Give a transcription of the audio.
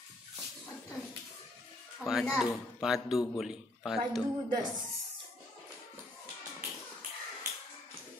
5 દુ, 5 દુ બોલી. 5 દુ 10.